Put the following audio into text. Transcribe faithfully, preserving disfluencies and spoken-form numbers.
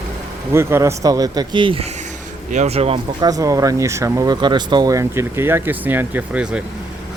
Використали такий. Я вже вам показував раніше. Ми використовуємо тільки якісні антифризи.